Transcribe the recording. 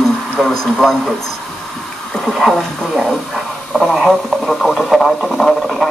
There were some blankets. This is Helen Bliault. When I heard what the reporter said, I didn't know whether to be